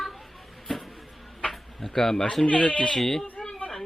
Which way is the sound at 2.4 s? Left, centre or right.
Left.